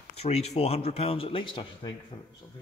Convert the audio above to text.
£300 to £400 at least, I should think, for something.